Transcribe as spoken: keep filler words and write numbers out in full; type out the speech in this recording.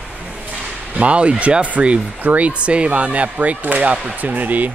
Molly Jeffrey, great save on that breakaway opportunity.